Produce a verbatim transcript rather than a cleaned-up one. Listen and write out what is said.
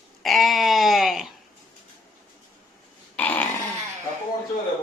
കപ്പ കുറച്ച് പോരെ.